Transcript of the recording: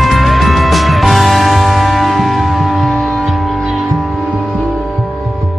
(no speech)